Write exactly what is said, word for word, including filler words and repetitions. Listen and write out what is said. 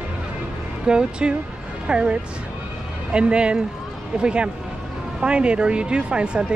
Go to Pirates, and then if we can't find it or you do find something,